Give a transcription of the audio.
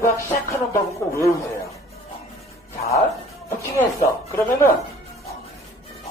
시작하는 법은 꼭 외우세요. 자, 부킹했어. 그러면은.